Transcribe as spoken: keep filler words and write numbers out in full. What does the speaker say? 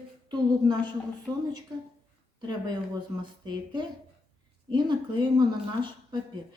Тулуб нашого сонечка, треба його змастити і наклеїмо на наш папір.